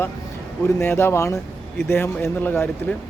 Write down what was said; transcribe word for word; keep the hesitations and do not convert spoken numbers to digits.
ഒരു നേതാവാണ് ഇദ്ദേഹം എന്നുള്ള കാര്യത്തിൽ.